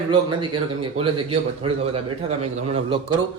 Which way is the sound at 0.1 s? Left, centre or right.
Centre.